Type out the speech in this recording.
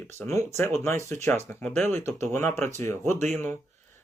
Ну, це одна із сучасних моделей, тобто вона працює годину.